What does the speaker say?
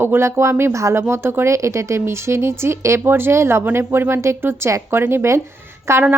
ওগুলাকেও আমি ভালো মতো করে এটাতে মিশিয়ে নিচ্ছি। এ পর্যায়ে লবণের পরিমাণটা একটু চেক করে নেবেন, কারণ।